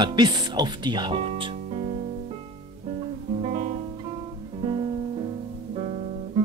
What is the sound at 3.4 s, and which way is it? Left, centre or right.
Guitar, right.